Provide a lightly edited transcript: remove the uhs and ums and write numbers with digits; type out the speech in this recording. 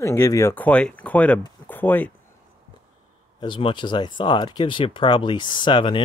And give you a quite as much as I thought. It gives you probably 7